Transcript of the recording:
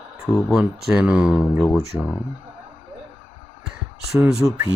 두 번째는 요거죠. 순수.